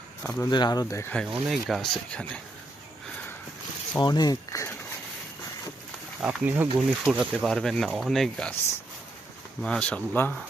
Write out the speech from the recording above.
আপনাদের আরো দেখায়, অনেক গাছ এখানে, অনেক, আপনিও গুণি ফুরাতে পারবেন না, অনেক গাছ মাশাআল্লাহ।